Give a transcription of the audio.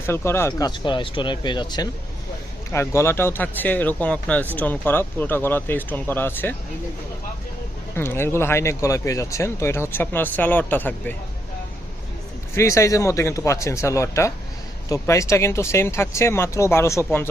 করা আর কাজ করা স্টোনের পেয়ে যাচ্ছেন। আর গলাটাও থাকছে এরকম আপনার স্টোন করা, পুরোটা গলাতে স্টোন করা আছে। এগুলো হাইনেক গলায় পেয়ে যাচ্ছেন। তো এটা হচ্ছে আপনার সালোয়ারটা থাকবে ফ্রি সাইজের মধ্যে কিন্তু পাচ্ছেন সালোয়ারটা। তো প্রাইসটা কিন্তু সেম থাকছে মাত্র 1250।